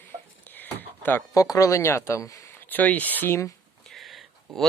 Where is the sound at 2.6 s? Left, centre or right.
Left.